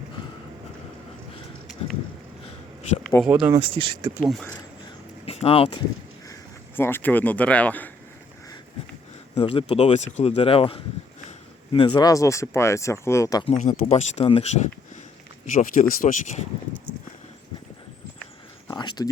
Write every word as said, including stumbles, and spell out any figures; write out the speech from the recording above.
Ще погода нас тішить теплом. А от, знову ж таки видно дерева. Завжди подобається, коли дерева не зразу осипаються, а коли отак можна побачити на них ще жовті листочки. Аж тоді.